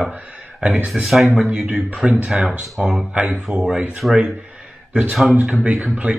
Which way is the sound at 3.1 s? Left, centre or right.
Right.